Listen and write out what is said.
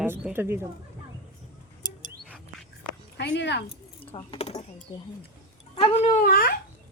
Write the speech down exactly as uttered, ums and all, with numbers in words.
লাগবে। বিস্কুটটা দিয়ে দাও। খাই নিলাম। খাও। আবুনু।